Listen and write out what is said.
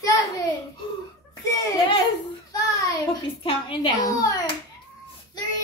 7, 6, Yes. 5, Hope he's counting down. 4, 3.